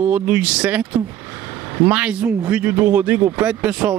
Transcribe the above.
Todos, certo? Mais um vídeo do Rodrigo Pet, pessoal.